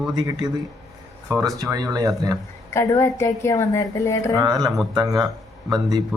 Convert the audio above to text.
കിട്ടിയത് ഫോറസ്റ്റ് വഴിയുള്ള യാത്രയാണ്. കടുവ അറ്റാക്ക് ചെയ്യാൻ വന്നായിരുന്നല്ലേ ഏട്ടൻ? അതല്ല, മുത്തങ്ങ, ബന്ദിപ്പൂർ.